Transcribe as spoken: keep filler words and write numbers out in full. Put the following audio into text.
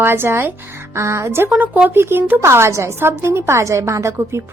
যায়, যে কোনো কপি কিন্তু পাওয়া যায়, সব দিনই পাওয়া যায়, বাঁধাকপি।